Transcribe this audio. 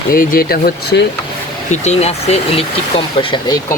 এই যে এটা হচ্ছে ফিটিং আছে ইলেকট্রিক কম্প্রেসার। এই।